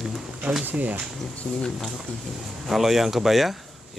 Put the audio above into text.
Oh, di sini ya? Di sini nih baroknya. Kalau yang kebaya?